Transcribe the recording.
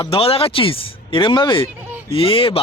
ধোয়া দেখাচ্ছিস এরম ভাবে? এ।